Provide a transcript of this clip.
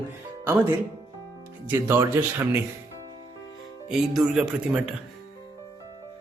আমাদের যে দরজার সামনে এই দুর্গা প্রতিমাটা।